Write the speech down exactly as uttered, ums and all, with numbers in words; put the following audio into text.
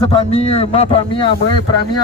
Pra minha irmã, pra minha mãe, pra minha.